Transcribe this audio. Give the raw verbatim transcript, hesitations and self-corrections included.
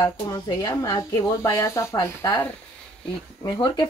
¿Cómo se llama? A que vos vayas a faltar. Y mejor que